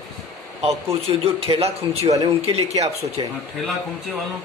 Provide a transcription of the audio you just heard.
और कुछ जो ठेला खुमची वाले उनके लिए क्या आप सोचे हैं? हाँ, ठेला खुमची वालों।